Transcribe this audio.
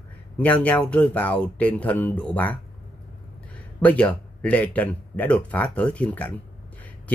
nhao nhao rơi vào trên thân Đỗ Bá. Bây giờ Lệ Trần đã đột phá tới thiên cảnh.